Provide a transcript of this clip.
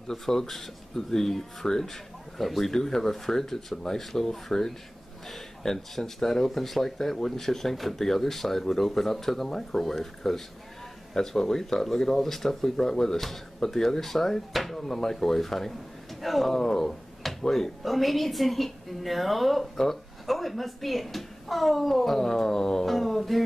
The folks, the fridge. We do have a fridge. It's a nice little fridge. And since that opens like that, wouldn't you think that the other side would open up to the microwave? Because that's what we thought. Look at all the stuff we brought with us. But the other side, show them the microwave, honey. Oh. Oh, wait. Oh, maybe it's in here. No. Oh. Oh, it must be. Oh. Oh. Oh, there.